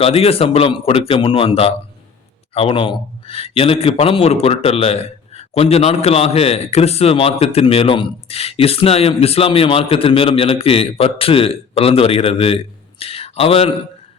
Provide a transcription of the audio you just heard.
அதிக சம்பளம் கொடுக்க முன் வந்தான். அவனோ, எனக்கு பணம் ஒரு பொருட்டல்ல, கொஞ்ச நாட்களாக கிறிஸ்துவ மார்க்கத்தின் மேலும் இஸ்லாமிய மார்க்கத்தின் மேலும் எனக்கு பற்று வளர்ந்து வருகிறது. அவர்